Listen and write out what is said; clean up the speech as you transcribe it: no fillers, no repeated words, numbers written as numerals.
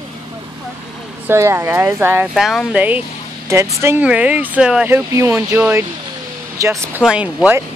So yeah, guys, I found a dead stingray, so I hope you enjoyed Just Plain What.